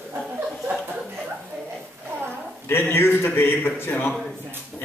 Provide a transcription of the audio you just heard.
Didn't used to be, but you know.